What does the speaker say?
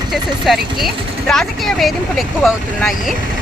వచ్చేసేసరికి రాజకీయ వేధింపులు ఎక్కువ అవుతున్నాయి.